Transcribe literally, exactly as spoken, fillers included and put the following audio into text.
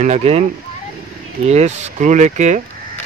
And again ये screw लेके।